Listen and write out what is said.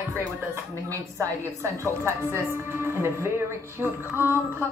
Gray with us from the Humane Society of Central Texas, and a very cute, calm puppy.